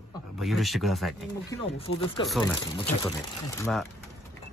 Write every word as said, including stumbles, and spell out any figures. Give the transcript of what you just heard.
もう許してくださいね。もう昨日もそうですからね。そうなんですよ。もうちょっとね、今。